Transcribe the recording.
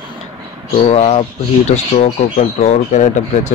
तो आप heat stroke को कंट्रोल करें, टेम्परेचर।